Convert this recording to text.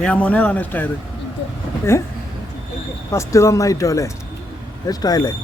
ഞാൻ മോനെ ഏതാണ് ഇഷ്ടമായത്? ഫസ്റ്റ് തന്നായിട്ടോ അല്ലേ? ഇഷ്ടമായല്ലേ?